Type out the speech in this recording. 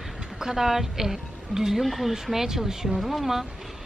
Bu kadar düzgün konuşmaya çalışıyorum ama.